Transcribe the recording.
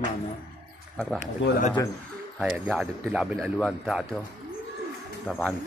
معنا راحت هذول عجن. هاي قاعد بتلعب الألوان تاعته طبعا.